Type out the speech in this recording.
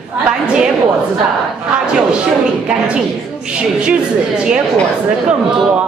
凡结果子的，他就修理干净，使枝子结果子更多。